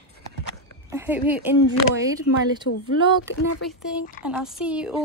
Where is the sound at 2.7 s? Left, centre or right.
Left.